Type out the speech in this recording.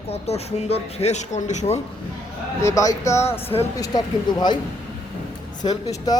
কত সুন্দর fresh condition. এই বাইকটা সেলফ স্টার্ট কিন্তু ভাই, সেলফ স্টার্ট।